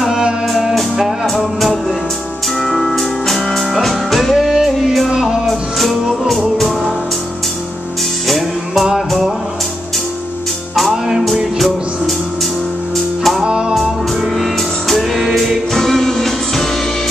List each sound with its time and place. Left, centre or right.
0.5 s music: centre
2.6 s music: centre
5.1 s music: centre
5.5 s music: centre
8.3 s music: centre
11.5 s music: centre
13.4 s music: centre
13.7 s music: centre
15.1 s music: centre
15.7 s music: centre